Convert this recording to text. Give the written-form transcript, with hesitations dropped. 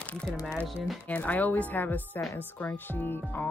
you can imagine. And I always have a satin scrunchie.